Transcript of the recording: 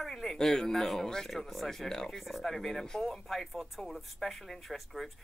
There's no safe place in Association accused the stadium of being a bought and paid for tool of special interest groups.